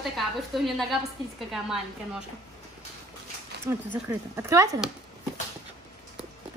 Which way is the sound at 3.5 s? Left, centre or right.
Right.